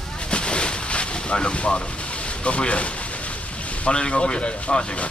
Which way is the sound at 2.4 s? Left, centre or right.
Left.